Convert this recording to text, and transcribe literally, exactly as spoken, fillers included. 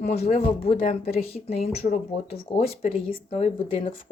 Можливо, буде перехід на іншу роботу, в когось переїзд в новий будинок, в